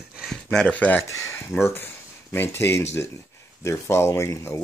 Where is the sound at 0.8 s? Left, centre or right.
Left.